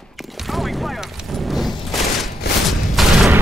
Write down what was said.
Throwing fire.